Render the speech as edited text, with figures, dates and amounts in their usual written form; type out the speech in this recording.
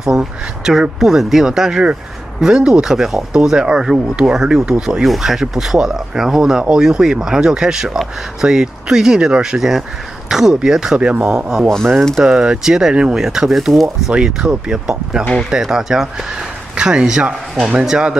风，就是不稳定，但是温度特别好，都在25度、26度左右，还是不错的。然后呢，奥运会马上就要开始了，所以最近这段时间特别特别忙啊，我们的接待任务也特别多，所以特别棒。然后带大家看一下我们家的。